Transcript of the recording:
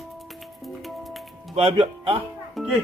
Ba biya ah ke.